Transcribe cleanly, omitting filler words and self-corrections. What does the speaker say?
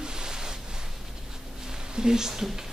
Три штуки.